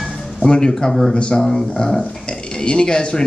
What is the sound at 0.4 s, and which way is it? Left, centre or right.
Speech, left.